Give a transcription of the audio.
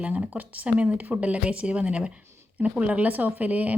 അങ്ങനെ കുറച്ച് സമയം നിന്നിട്ട് ഫുഡെല്ലാം കഴിച്ചിട്ട് വന്നിട്ട് അങ്ങനെ പിള്ളേരെല്ലാം സോഫയിൽ.